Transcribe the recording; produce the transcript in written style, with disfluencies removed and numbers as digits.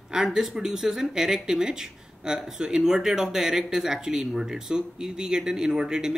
And this produces an erect image. So inverted of the erect is actually inverted. So we get an inverted image.